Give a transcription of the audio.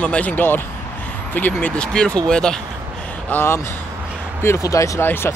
Amazing God for giving me this beautiful weather, beautiful day today. So.